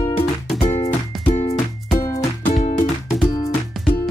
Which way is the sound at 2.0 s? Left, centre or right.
Centre.